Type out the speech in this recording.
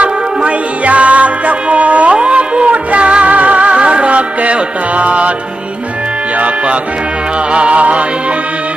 ไม่อยากจะขอพูดจา รักแก้วตาที่อยากฝากใจ